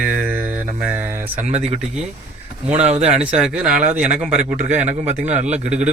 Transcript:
நம்ம சன்மதி குட்டிக்கு, மூணாவது அனிஷாவுக்கு, நாலாவது எனக்கும் பரப்பி விட்ருக்கேன். எனக்கும் பார்த்தீங்கன்னா நல்லா கிடுகிடு.